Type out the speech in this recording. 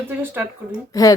থেকে স্টার্ট করি। হ্যাঁ।